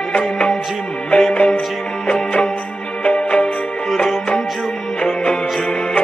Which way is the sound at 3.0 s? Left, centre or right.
Left.